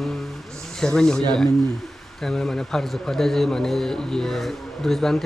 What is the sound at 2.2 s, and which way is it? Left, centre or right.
A man's voice, centre.